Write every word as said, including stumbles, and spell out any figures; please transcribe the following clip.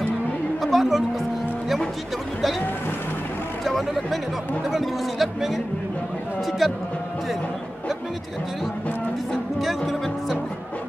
À part loolu, parce que yemul ci defal ñu tali Thiawando Latmingué, non, defal nañu aussi Latmingué ci gat Jéeri, Latmingué ci gat Jéeri, dix-sept quinze kilomètres sept.